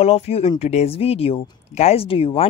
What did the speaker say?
All of you in today's video. Guys, do you want